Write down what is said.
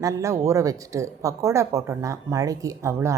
நல்லா ஊற வச்சுட்டு பக்கோடா போட்டோன்னா மழைக்கு அவ்வளோ.